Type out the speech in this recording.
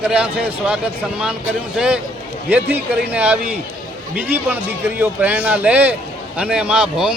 કર્યા છે, સ્વાગત સન્માન કર્યું છે, જેથી કરીને આવી બીજી પણ દીકરીઓ પ્રેરણા લે અને મા ભોમ.